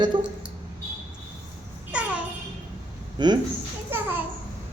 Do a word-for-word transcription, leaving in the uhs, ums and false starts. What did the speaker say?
तू? हम्म?